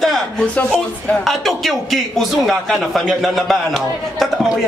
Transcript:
Ata oke ozongaka na famille na bana na tata.